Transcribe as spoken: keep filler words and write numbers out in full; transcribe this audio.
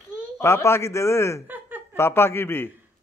पापा की दे दे, पापा की भी।